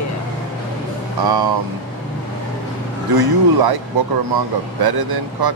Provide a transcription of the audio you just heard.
Do you like Bucaramanga better than